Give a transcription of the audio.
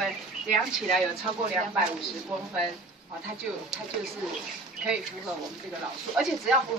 量起来有超过250公分，啊，它就是可以符合我们这个老树，而且只要符合。